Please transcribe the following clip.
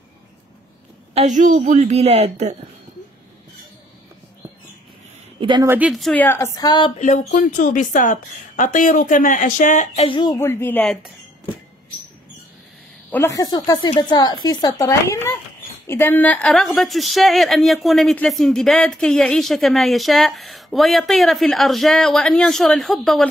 أجوب البلاد. إذا وددت يا أصحاب لو كنت بساط أطير كما أشاء أجوب البلاد. ألخص القصيدة في سطرين. إذا رغبة الشاعر أن يكون مثل سندباد كي يعيش كما يشاء ويطير في الأرجاء وأن ينشر الحب.